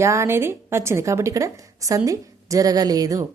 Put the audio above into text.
Yeah అనేది వచ్చింది కాబట్టి ఇక్కడ సంధి జరగలేదు.